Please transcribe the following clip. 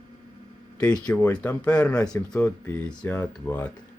1000 вольт ампер на 750 Вт.